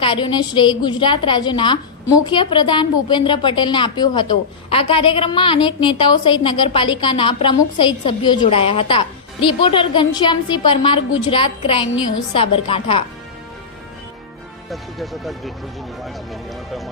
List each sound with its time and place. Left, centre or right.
0.0 s a woman's voice: centre
14.7 s speech: centre